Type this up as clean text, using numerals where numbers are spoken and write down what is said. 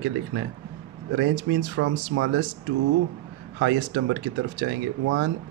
के लिखना है। Range means from smallest to highest number की तरफ जाएंगे। 1।